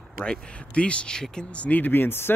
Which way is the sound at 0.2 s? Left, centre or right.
Centre.